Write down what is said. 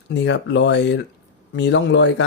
นี่ครับรอย มีร่องรอยการ